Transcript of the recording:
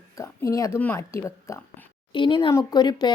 ഇനി അതും മാറ്റി വെക്കാം. ഇനി നമുക്കൊരു.